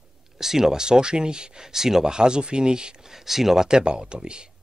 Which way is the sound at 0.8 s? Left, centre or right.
Right.